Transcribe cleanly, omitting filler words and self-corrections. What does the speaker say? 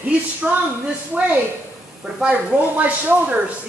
He's strong this way, but if I roll my shoulders,